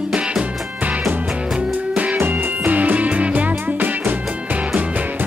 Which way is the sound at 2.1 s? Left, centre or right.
Right.